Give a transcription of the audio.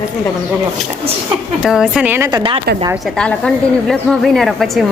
તો છે ને એને તો દાંત જ આવશે. તો હાલો, કન્ટિન્યુ બ્લોગમાં બન્યા રહો, પછી.